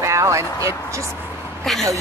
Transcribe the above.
Now, and it just,